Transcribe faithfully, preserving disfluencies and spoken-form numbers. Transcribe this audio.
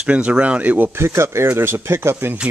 Spins around, it will pick up air. There's a pickup in here.